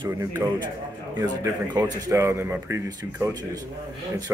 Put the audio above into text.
To a new coach. He has a different coaching style than my previous two coaches. And so